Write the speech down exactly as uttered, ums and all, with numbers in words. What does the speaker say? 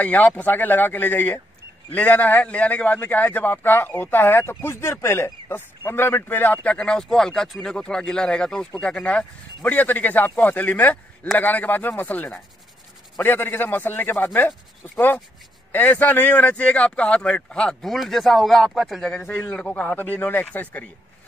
यहाँ फंसा के लगा के ले जाइए, ले जाना है। ले जाने के बाद में क्या है, जब आपका होता है तो कुछ देर पहले, दस पंद्रह मिनट पहले आप क्या करना है, उसको हल्का छूने को थोड़ा गीला रहेगा तो उसको क्या करना है, बढ़िया तरीके से आपको हथेली में लगाने के बाद में मसल लेना है। बढ़िया तरीके से मसलने के बाद में उसको ऐसा नहीं होना चाहिए कि आपका हाथ वाइट, हाँ धूल जैसा होगा आपका चल जाएगा। जैसे इन लड़कों का हाथ अभी इन्होंने एक्सरसाइज करी है।